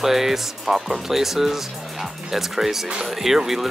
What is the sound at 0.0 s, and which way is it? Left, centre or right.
Speech, centre.